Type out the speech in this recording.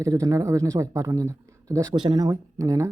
કે જો general awareness હોય પાર્ટ 1ની અંદર તો 10 ક્વેશ્ચન એના હોય અને એના.